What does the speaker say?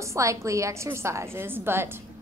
Most likely exercises, but.